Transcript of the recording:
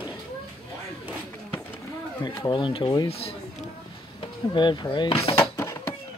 McFarlane Toys. Not bad price.